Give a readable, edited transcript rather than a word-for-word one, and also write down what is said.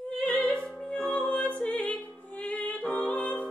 If music be the